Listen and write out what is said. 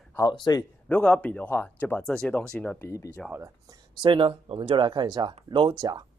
好，所以如果要比的话，就把这些东西呢比一比就好了。所以呢，我们就来看一下 low 甲。